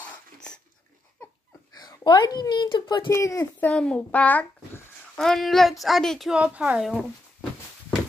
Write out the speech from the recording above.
Why do you need to put it in a thermal bag? And let's add it to our pile.